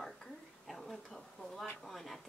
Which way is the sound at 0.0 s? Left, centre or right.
Centre.